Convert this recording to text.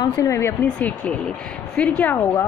में भी अपनी सीट ले ली। फिर क्या होगा?